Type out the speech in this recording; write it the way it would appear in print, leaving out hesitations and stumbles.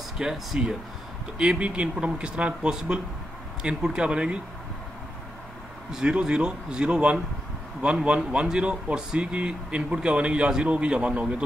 क्या है, सी है। तो ए बी की इनपुट हम किस तरह पॉसिबल इनपुट क्या बनेगी, 0 0 0 1 1 1 1 0, और सी की इनपुट क्या बनेगी, या 0 होगी या 1 होगी। तो।